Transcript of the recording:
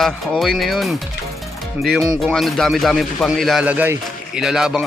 Okay na yun. Hindi yung kung ano dami-dami pa pang ilalagay. Ilalabang.